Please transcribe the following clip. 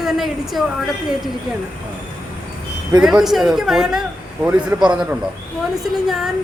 തന്നെ ഇടിച്ച് അകത്ത് കയറ്റിയിരിക്കുകയാണ്. ഇപ്പൊ ഇതിപ്പോ അയാൾക്ക് ശരിക്കും അയാള് പോലീസിൽ പറഞ്ഞിട്ടുണ്ടോ? പോലീസിൽ ഞാൻ.